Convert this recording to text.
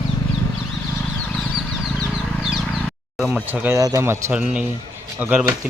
મચ્છર કઈ તો મચ્છરની અગરબત્તી.